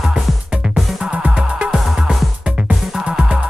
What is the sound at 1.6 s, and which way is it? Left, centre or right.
Music, right.